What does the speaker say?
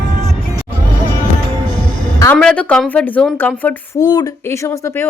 আমরা তো comfort zone, comfort food এই সমস্ত পেয়েও।